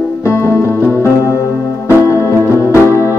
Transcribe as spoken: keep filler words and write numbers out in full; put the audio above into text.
(no speech)